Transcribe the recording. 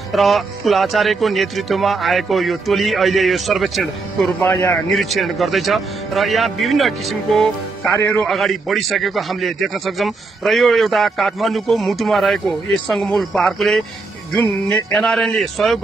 र कुलाचार्यको नेतृत्वमा आएको यो टोली अहिले यो सर्वेक्षणको रूपमा यहाँ निरीक्षण गर्दैछ र यहाँ विभिन्न किसिमको कार्यहरू अगाडि बढिसकेको हामीले देख्न सक्छौँ। र यो एउटा काठमाडौँको मुटुमा रहेको यस सङ्गमूल पार्कले जुन एनआरएनले सहयोग।